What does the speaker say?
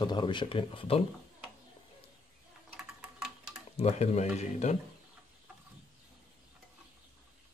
تظهر بشكل أفضل. لاحظ معي جيدا.